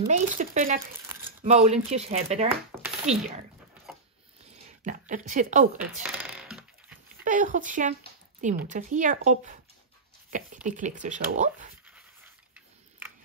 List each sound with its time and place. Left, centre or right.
0.1 s speech: right
3.9 s a sound: centre
4.8 s speech: right
6.0 s typing: centre
7.2 s speech: right
11.8 s dog: centre